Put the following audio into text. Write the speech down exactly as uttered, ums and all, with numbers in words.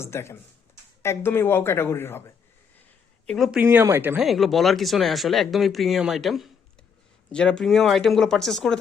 দেখেন, একদমই ওয়াও ক্যাটাগরির হবে। এগুলো প্রিমিয়াম আইটেম, হ্যাঁ, এগুলো বলার কিছু নেই আসলে, একদমই প্রিমিয়াম আইটেম। যারা প্রিমিয়াম আইটেমগুলো পারচেস করে।